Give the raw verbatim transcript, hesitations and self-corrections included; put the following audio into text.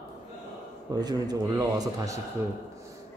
요즘 이제 올라와서 다시 그.